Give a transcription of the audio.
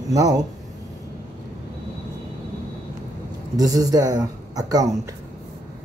Now this is the account.